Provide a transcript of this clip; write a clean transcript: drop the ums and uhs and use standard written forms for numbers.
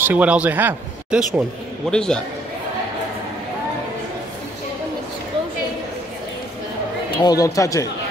See what else they have. This one. What is that? Oh, don't touch it.